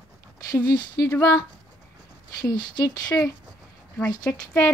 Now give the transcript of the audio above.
32, 33, 24.